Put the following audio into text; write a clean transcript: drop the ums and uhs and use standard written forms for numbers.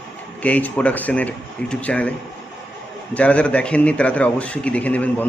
KH প্রোডাকশনের YouTube চ্যানেলে। যারা যারা দেখেননি তারা তারা অবশ্যই কি দেখে নেবেন।